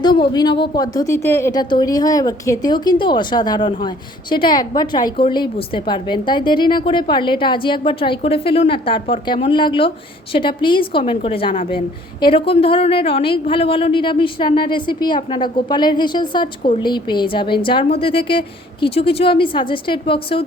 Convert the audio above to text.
একদম অভিনব পদ্ধতিতে এটা তৈরি হয় এবং খেতেও কিন্তু অসাধারণ হয়। সেটা একবার ট্রাই করলেই বুঝতে পারবেন। তাই দেরি না করে পারলে এটা আজই একবার ট্রাই করে ফেলুন, আর তারপর কেমন লাগলো সেটা প্লিজ কমেন্ট করে জানাবেন। এরকম ধরনের অনেক ভালো ভালো নিরামিষ রান্নার রেসিপি আপনারা গোপালের হেসেল সার্চ করলেই পেয়ে যাবেন, যার মধ্যে থেকে কিছু কিছু আমি সাজেস্টেড বক্সেও।